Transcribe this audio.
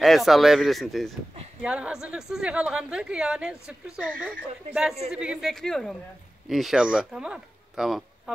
El sallayabilirsin teyze. Yani hazırlıksız yakalandık. Yani sürpriz oldu. Ben sizi bir gün bekliyorum. İnşallah. Tamam. Tamam.